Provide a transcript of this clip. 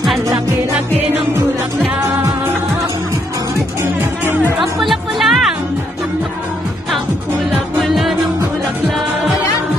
Ang laki-laki ng bulaklak. Ang pula-pula. Ang pula-pula ng bulaklak.